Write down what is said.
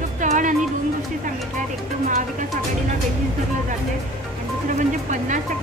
अशोक चव्हाण यांनी दोन गोष्टी सांगितल्या आहेत. एक तर महाविकास आघाडीला वेठीस धरलं जात आहे आणि दुसरं म्हणजे 50%